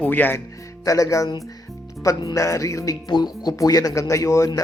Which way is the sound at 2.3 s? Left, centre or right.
Left.